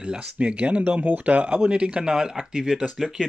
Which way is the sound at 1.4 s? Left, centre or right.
Right.